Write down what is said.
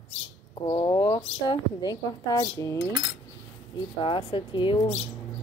Corta bem cortadinho e passa aqui o.